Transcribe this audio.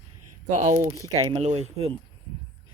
ก็เอาขี้ไก่มาโรยเพิ่ม